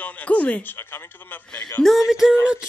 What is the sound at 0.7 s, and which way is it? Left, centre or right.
Speech, left.